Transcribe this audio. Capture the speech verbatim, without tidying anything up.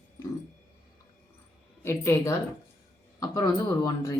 எட்டே கால், அப்புறம் வந்து ஒரு ஒன்றரை.